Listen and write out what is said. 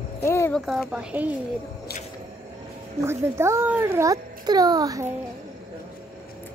हे बघा बाहेर घनदाट रात्र आहे.